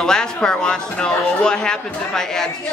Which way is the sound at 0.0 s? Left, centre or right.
Centre.